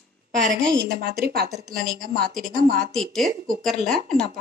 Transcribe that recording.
பாருங்க, இந்த மாதிரி பாத்திரத்தில் நீங்கள் மாற்றிடுங்க. மாற்றிட்டு குக்கரில் நான்